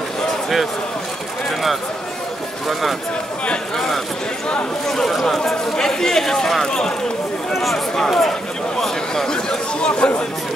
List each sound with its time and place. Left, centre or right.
3.7 s speech: centre
7.5 s speech: centre; by 10.1 s left